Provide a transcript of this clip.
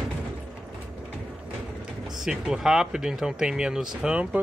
Ciclo rápido, então tem menos rampa.